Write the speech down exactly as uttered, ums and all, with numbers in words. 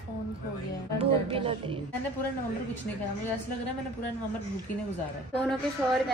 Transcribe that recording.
Phone खो गया। भूख भी लग रही है। मैंने पूरा नवंबर कुछ नहीं खाया, मुझे ऐसा लग रहा है मैंने पूरा नवंबर भूखी नहीं गुजारा है। दोनों के शौहर।